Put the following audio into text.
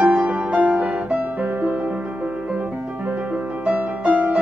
(no speech)